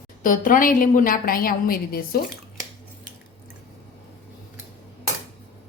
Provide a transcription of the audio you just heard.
તો ત્રણેય લીંબુને આપણે અહીંયા ઉમેરી દઈશું.